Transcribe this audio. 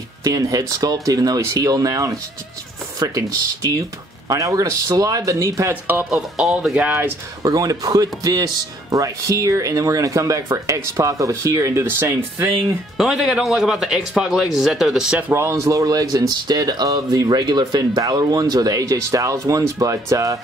Finn head sculpt, even though he's heel now, and it's freaking stoop. All right, now we're going to slide the knee pads up of all the guys. We're going to put this right here, and then we're going to come back for X-Pac over here and do the same thing. The only thing I don't like about the X-Pac legs is that they're the Seth Rollins lower legs instead of the regular Finn Balor ones or the AJ Styles ones, but